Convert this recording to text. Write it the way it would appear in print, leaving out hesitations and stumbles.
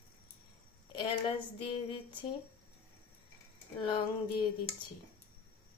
এলাচ দিয়ে দিচ্ছি, লং দিয়ে দিচ্ছি।